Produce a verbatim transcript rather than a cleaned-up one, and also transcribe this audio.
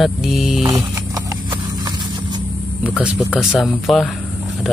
Di bekas-bekas sampah ada.